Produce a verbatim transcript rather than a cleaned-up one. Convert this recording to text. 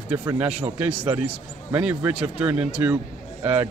Different national case studies, many of which have turned into uh,